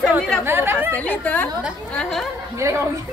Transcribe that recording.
Mira, como pastelito. Ajá. Mira cómo.